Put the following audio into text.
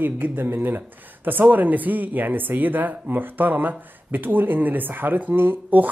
جدا مننا. تصور ان في يعني سيدة محترمة بتقول ان اللي سحرتني.